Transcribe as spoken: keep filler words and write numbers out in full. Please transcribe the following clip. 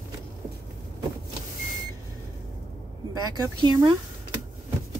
Backup camera.